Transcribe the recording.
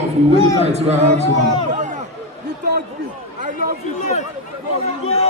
Wey the light wey I ask una. You touch me. I love you.